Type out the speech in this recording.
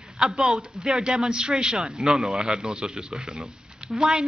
About their demonstration? No, I had no such discussion, no. Why